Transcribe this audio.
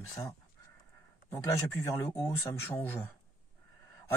Comme ça. Donc là, j'appuie vers le haut, ça me change. Ah,